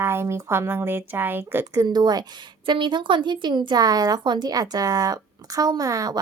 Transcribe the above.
มีความลังเลใจเกิดขึ้นด้วย จะมีทั้งคนที่จริงใจและคนที่อาจจะเข้ามาหวัง